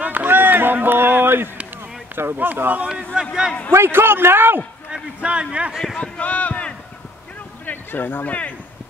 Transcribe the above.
Come on, boys. Terrible start. Wake up now! Every time, yeah? Sorry, now I'm like...